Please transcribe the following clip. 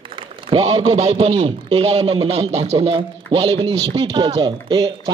र अर्को भाइ पनि 11 नम्बर, नाम थाहा छैन, उहाँले पनि स्पिड खेल्छ।